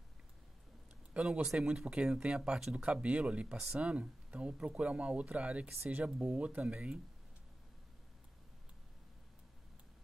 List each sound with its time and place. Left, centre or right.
1.4 s speech: centre
1.7 s speech: right
2.8 s speech: right
3.4 s speech: centre; by 6.6 s right
6.7 s speech: centre